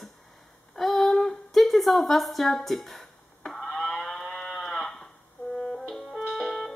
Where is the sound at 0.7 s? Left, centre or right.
Centre.